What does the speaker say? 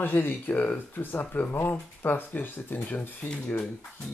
Angélique, tout simplement parce que c'était une jeune fille qui